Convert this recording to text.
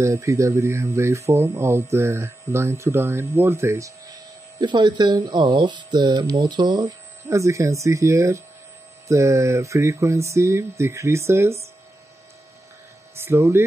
The PWM waveform of the line-to-line voltage. If I turn off the motor, as you can see here, the frequency decreases slowly.